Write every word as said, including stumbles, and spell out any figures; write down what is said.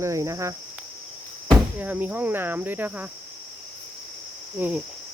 เลยนะคะ เนี่ยค่ะมีห้องน้ำด้วยนะคะ นี่